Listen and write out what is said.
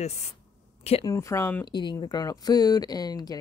This kitten from eating the grown-up food and getting